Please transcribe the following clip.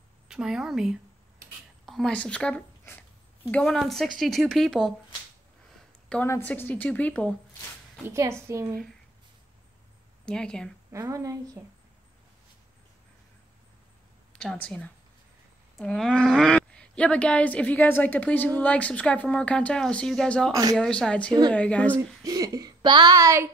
It's my army. All my subscribers. Going on 62 people. Going on 62 people. You can't see me. Yeah, I can. No, no, you can't. John Cena. Yeah, but guys, if you guys liked it, please leave a like, subscribe for more content. I'll see you guys all on the other side. See you later, guys. Bye.